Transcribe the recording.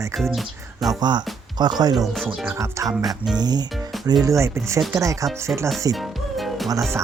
ขึ้น เราก็ค่อยๆลงสุดนะครับทำแบบนี้เรื่อยๆ เป็นเซตก็ได้ครับ เซตละ 10 วันละ